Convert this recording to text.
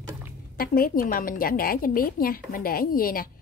Tắt bếp nhưng mà mình vẫn để trên bếp nha. Mình để như gì nè.